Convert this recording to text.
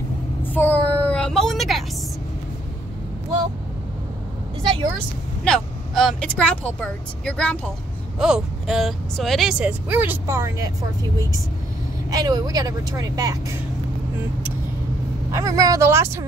For mowing the grass. Well, is that yours? No, it's Grandpa Bird's. Your grandpa. Oh, so it is his. We were just borrowing it for a few weeks. Anyway, we gotta return it back. I remember the last time.